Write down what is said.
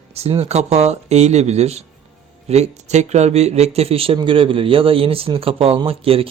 Silindir kapağı eğilebilir. Tekrar bir rektifiye işlemi görebilir ya da yeni silindir kapağı almak gerekebilir.